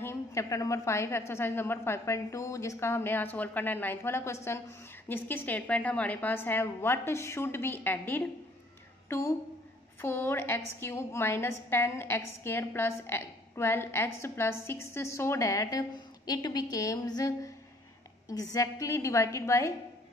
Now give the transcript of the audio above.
Chapter number 5, exercise number 5.2, जिसका हमने आज सॉल्व करना है नाइन्थ वाला क्वेश्चन, जिसकी स्टेटमेंट हमारे पास है what should be added to 4x cube minus 10x square plus 12x plus 6 so that it becomes exactly divided by।